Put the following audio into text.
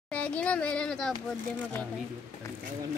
Maggi ना मेरे ना तो बहुत दे।